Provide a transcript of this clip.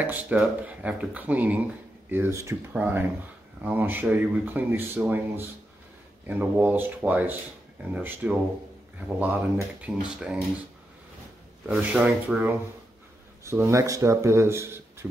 Next step after cleaning is to prime. I want to show you, we cleaned these ceilings and the walls twice, and they still have a lot of nicotine stains that are showing through. So the next step is to